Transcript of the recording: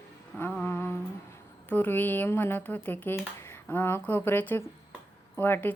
पूर्वी म्हणत होते की खोबऱ्याची वाटी.